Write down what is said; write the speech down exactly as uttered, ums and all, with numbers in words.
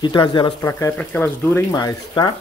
De trazer elas pra cá é pra que elas durem mais, tá?